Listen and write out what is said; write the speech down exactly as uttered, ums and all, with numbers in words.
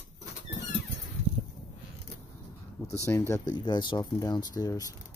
With the same deck that you guys saw from downstairs.